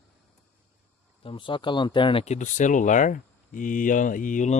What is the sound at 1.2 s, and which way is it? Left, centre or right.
Speech, left.